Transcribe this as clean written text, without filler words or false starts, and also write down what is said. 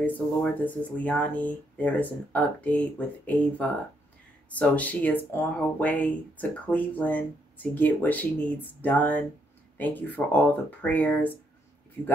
Praise the Lord. This is Leonnie. There is an update with Ava. So she is on her way to Cleveland to get what she needs done. Thank you for all the prayers. If you